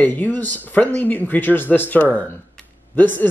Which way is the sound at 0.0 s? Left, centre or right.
Left.